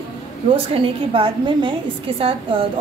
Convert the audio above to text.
Roast करने के बाद में मैं इसके साथ।